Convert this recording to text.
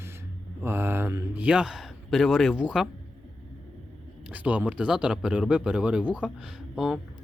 Я переварив вуха з того амортизатора, переробив, переварив вуха. О,